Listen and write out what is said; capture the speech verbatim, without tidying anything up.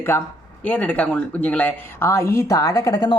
എടുക്കാം? ഏതെടുക്കാം കുഞ്ഞുങ്ങളെ? ആ ഈ താഴെ കിടക്കുന്ന.